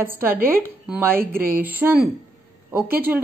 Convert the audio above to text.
Studied migration. Okay, children.